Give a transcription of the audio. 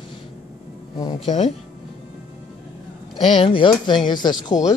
Okay. And the other thing is that's cool